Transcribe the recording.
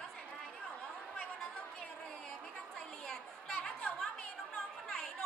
ก็เสียดายที่แบบว่าทำไมวันนั้นเราเกเรไม่ตั้งใจเรียน แต่ถ้าเกิดว่ามีน้องๆคนไหนโด